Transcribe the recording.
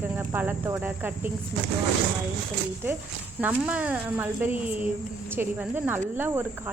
பழத்தோட கட்டிங்ஸ் மட்டும் அந்த மாதிரின்னு சொல்லிட்டு நம்ம மல்பெரி செடி வந்து நல்லா ஒரு.